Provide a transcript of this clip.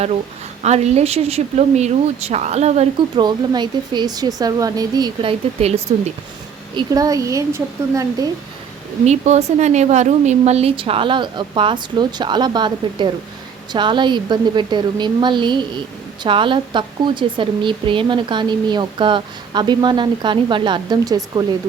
ఆ రిలేషన్షిప్లో మీరు చాలా వరకు ప్రాబ్లం అయితే ఫేస్ చేశారు అనేది ఇక్కడైతే తెలుస్తుంది. ఇక్కడ ఏం చెప్తుందంటే, మీ పర్సన్ అనేవారు మిమ్మల్ని చాలా పాస్ట్లో చాలా బాధ పెట్టారు, చాలా ఇబ్బంది పెట్టారు, మిమ్మల్ని చాలా తక్కువ చేశారు. మీ ప్రేమను కానీ మీ యొక్క అభిమానాన్ని కానీ వాళ్ళు అర్థం చేసుకోలేదు.